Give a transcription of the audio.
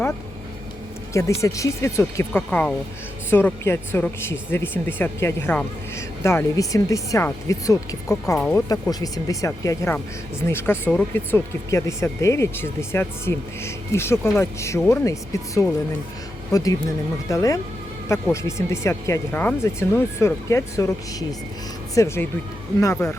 56% какао 45,46 за 85 грам. Далі 80% какао, також 85 грам, знижка 40%, 59,67. І шоколад чорний з підсоленим подрібненим мигдалем, також 85 грам за ціною 45,46. Це вже йдуть наверх.